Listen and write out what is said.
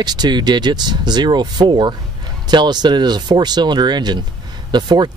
Next two digits, 04, tell us that it is a four-cylinder engine. The fourth